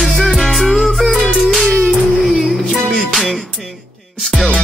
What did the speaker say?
To believe. What you believe, King? Let's go.